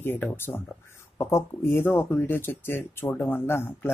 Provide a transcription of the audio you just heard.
ఏ doubts ఉండవు. ఏదో ఒక వీడియో చెక్ చూడడం వల్ల.